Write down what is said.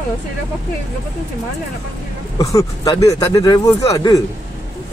Saya dah pakai, lepas tu saya malas nak panggil lah. Tak ada driver ke ada?